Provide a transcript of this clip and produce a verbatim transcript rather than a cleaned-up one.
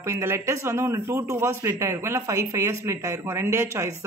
இப்போ இந்த லெட்டர்ஸ் வந்து ஒன்று டூ டூவாக ஸ்ப்ளிட் ஆயிருக்கும், இல்லை ஃபைவ் ஃபைவாக ஸ்ப்ளிட் ஆயிருக்கும். ரெண்டே சாய்ஸ்.